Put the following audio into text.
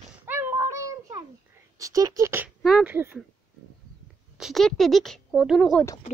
Ben koruyayım seni. Çiçekçik ne yapıyorsun? Çiçek dedik, odunu koyduk buraya.